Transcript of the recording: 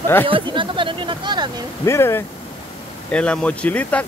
Porque yo si no ando pero ni una cara, mire. Mire, ve, en la mochilita.